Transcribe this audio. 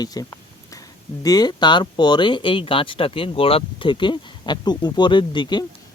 দিয়ে তারপরে এই গাছটাকে গোড়ার থেকে একটু উপরের দিকে।